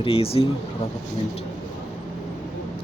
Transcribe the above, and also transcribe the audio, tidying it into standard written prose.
Very easy rock point.